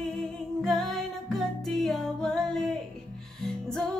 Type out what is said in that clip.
Ngai na kati ya wale.